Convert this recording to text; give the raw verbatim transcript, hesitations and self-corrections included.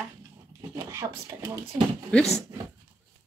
It helps put them on too. Oops.